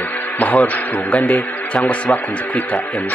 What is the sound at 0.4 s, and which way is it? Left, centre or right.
A man's voice, left.